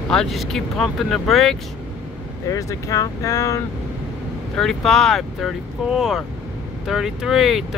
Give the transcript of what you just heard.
I'll just keep pumping the brakes. There's the countdown. 35, 34, 33,